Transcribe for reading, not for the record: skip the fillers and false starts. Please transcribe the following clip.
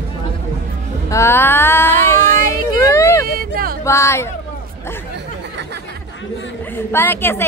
¡Ay, qué lindo! Vaya. Para que se